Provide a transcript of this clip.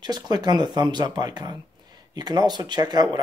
Just click on the thumbs up icon. You can also check out what